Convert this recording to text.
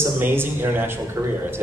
Amazing international career.